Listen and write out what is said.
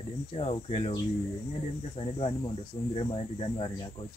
Dem cha okelo wiye. Ing'e dem cha sani dwa ni mondo osungre ma ento January nyako cha.